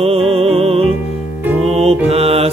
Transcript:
Quand